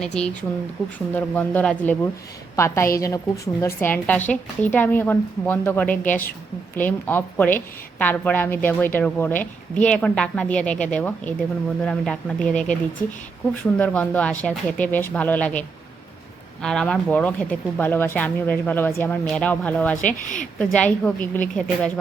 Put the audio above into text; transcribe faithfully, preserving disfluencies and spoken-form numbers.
এনেছি, খুব সুন্দর গন্ধরাজ লেবুর পাতা, এই জন্য খুব সুন্দর সেন্ট আসে। এইটা আমি এখন বন্ধ করে gas flame of করে তারপরে আমি দেবো এটার উপরে দিয়ে এখন ডাকনা দিয়ে রেখে দেবো। এই দেখুন বন্ধুরা, আমি ডাকনা দিয়ে রেখে দিচ্ছি। খুব সুন্দর গন্ধ আসে আর খেতে বেশ ভালো লাগে। আর আমার বড় খেতে খুব ভালোবাসে, আমিও বেশ ভালোবাসি, আমার মেয়েরাও ভালোবাসে। তো যাই হোক, এগুলি খেতে বেশ।